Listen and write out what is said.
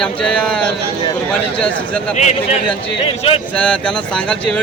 आमच्या या कुर्बानीच्या सीझनला प्रत्येक वेळी त्यांना सांगायची वेळ.